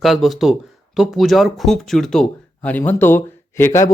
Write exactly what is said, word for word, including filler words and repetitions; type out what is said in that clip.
बसतो. तो पूजावर खूप चिडतो आणि म्हणतो, हे काय?